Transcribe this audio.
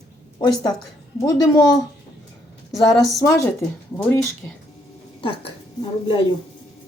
Ось так. Будемо зараз смажити горішки. Так, наробляю.